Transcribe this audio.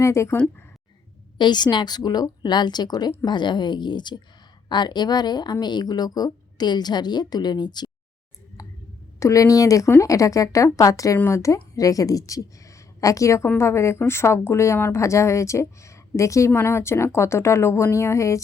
দেখুন, এই স্ন্যাক্সগুলো লালচে করে ভাজা হয়ে গিয়েছে। আর এবারে আমি এগুলোকেও তেল ঝারিয়ে তুলে নিচ্ছি। তুলে নিয়ে দেখুন, এটাকে একটা পাত্রের মধ্যে রেখে দিচ্ছি। একই রকমভাবে দেখুন সবগুলোই আমার ভাজা হয়েছে। দেখেই মনে হচ্ছে না কতটা লোভনীয় হয়েছে।